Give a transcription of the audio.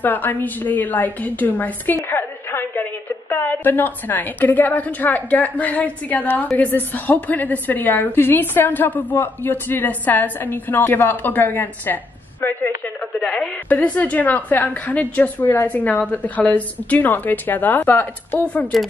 But I'm usually like doing my skincare at this time, getting into bed, but not tonight. Gonna get back on track, get my life together, because this is the whole point of this video, because you need to stay on top of what your to-do list says and you cannot give up or go against it. Motivation of the day. But this is a gym outfit. I'm kind of just realizing now that the colors do not go together, but it's all from